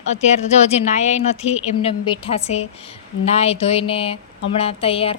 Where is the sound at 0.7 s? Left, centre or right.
Left.